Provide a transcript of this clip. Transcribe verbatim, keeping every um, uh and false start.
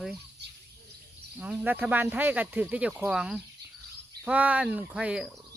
เอ้ย เอารัฐบาลไทยก็ถือที่เจ้าของ เพราะอันค่อย